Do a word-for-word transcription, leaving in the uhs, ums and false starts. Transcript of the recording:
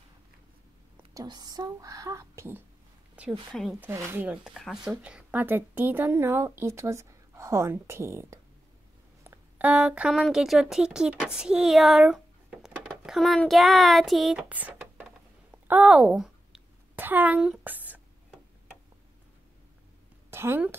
They were so happy to come into the real castle, but they didn't know it was haunted. Uh, come and get your tickets here. Come and get it. Oh, thanks. Thank